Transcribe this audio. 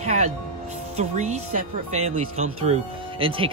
Had 3 separate families come through and take